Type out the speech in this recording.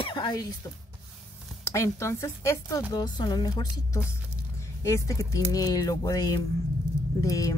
Ahí listo. Entonces estos dos son los mejorcitos. Este que tiene el logo de